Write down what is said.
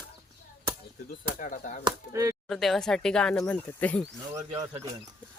ते दुसरा काढ आता आम्ही. देवासाठी गाणं म्हणतात ते. नवरदेवासाठी.